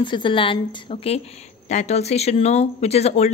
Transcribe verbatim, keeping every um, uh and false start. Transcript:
Switzerland. Okay, that also you should know which is the oldest.